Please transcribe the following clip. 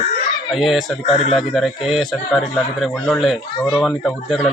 IAS ಅಧಿಕಾರಿಗಳಾಗಿದ್ದಾರೆ, KAS ಅಧಿಕಾರಿಗಳಾಗಿದ್ದಾರೆ, ಒಳ್ಳೊಳ್ಳೆ ಗೌರವಾನ್ವಿತ ಹುದ್ದೆಗಳಲ್ಲಿ.